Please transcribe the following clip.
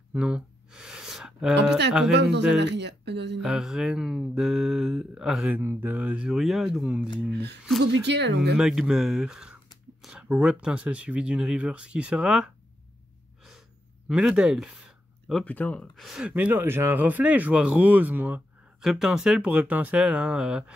Non. En plus, t'as un combat dans un aria. Arène d'Azuria Dondine. C'est compliqué la longueur. Magmer. Reptincel suivi d'une reverse qui sera Mélodelph. Oh putain. Mais non, j'ai un reflet, je vois rose moi. Reptincel pour Reptincel, hein.